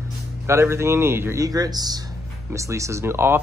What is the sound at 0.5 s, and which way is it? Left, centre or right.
Speech, centre.